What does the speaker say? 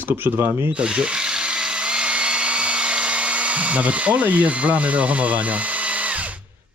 Wszystko przed wami, także nawet olej jest wlany do hamowania.